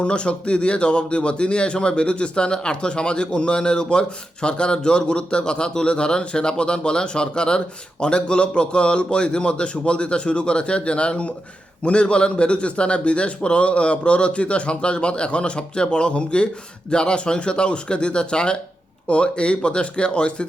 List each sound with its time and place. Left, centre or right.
0.0 s a man's voice: left